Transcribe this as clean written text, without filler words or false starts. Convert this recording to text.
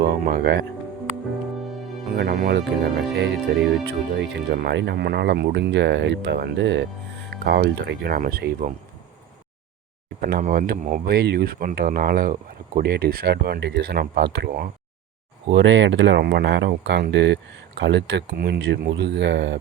அவங்க நம்மளுக்கு இந்த மெசேஜை தெரிவித்து உதவி செஞ்ச மாதிரி நம்மளால் முடிஞ்ச ஹெல்ப்பை வந்து காவல்துறைக்கும் நாம் செய்வோம். இப்போ நம்ம வந்து மொபைல் யூஸ் பண்ணுறதுனால வரக்கூடிய டிஸ்அட்வான்டேஜஸை நம்ம பார்த்துருவோம். ஒரே இடத்துல ரொம்ப நேரம் உட்காந்து கழுத்தை குனிஞ்சு முதுகை.